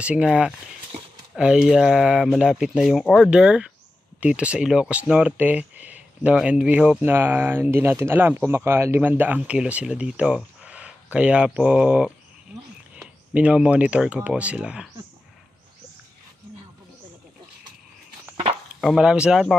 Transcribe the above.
Kasi nga ay malapit na yung order dito sa Ilocos Norte, no, and we hope na hindi natin alam kung maka 500 kilo sila dito. Kaya po minomonitor ko po sila. Oh, maraming salamat mga.